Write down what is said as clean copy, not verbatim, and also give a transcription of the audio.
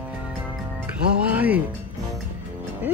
かわいい。